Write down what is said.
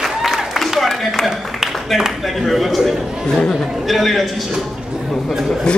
Who started that clap? Thank you very much. Thank you. Get that lady a t-shirt.